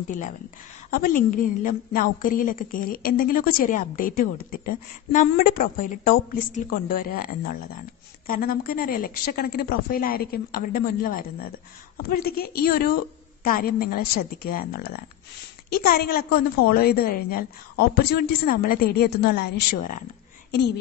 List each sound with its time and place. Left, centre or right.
1.0 s a woman's voice: left
8.3 s a woman's voice: left
15.9 s a woman's voice: left